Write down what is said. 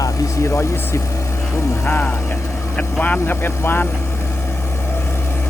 PC 120 รุ่น 5 Advance ครับ Advance.